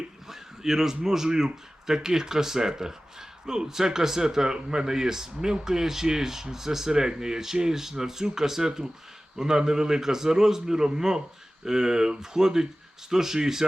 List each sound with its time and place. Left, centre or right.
0.3 s speech: centre